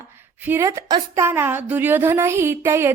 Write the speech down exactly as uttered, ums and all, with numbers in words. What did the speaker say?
फिरत असताना दुर्योधनही त्या.